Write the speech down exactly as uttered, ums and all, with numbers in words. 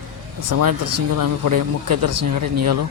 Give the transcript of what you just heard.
समाधी दर्शन घेऊन आम्ही पुढे मुख्य दर्शनाकडे निघालो.